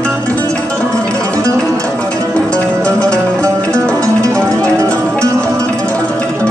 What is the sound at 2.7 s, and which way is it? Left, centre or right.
Music, right.